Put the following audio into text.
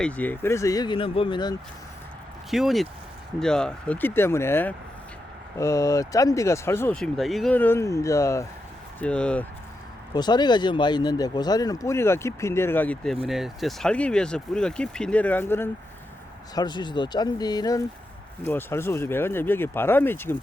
이제 그래서 여기는 보면은 기온이 이제 없기 때문에 잔디가 살 수 없습니다. 이거는 이제 고사리가 지금 많이 있는데 고사리는 뿌리가 깊이 내려가기 때문에 살기 위해서 뿌리가 깊이 내려간 거는 살 수 있어도 잔디는 뭐 살 수 없어요. 왜냐면 여기 바람이 지금.